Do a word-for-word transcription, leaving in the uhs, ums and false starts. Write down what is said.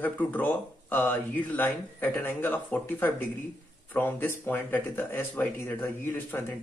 Have to draw a yield line at an angle of forty-five degree from this point, that is the S Y T, that is the yield strength.